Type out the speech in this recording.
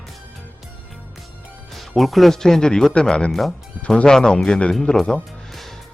All class change를 이것 때문에 안 했나? 전사 하나 옮기는데도 힘들어서.